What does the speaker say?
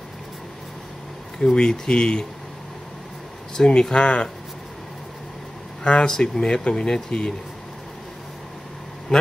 คือ VT ซึ่งมีค่า 50 เมตรต่อวินาทีเนี่ย